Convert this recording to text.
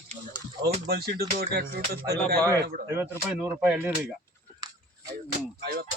ಅವಾಗ ಬಲ್ಸಿಟ್ಟು ತೋಟ. 50 ರೂಪಾಯಿ, 100 ರೂಪಾಯಿ ಎಳ್ನೀರು ಈಗ. 50.